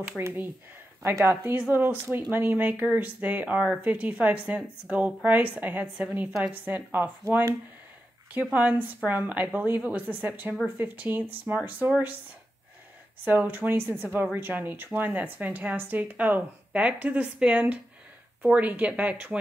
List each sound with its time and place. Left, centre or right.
1.0 s a woman's voice: right
1.3 s a woman's voice: right
8.5 s a woman's voice: right
13.2 s a woman's voice: right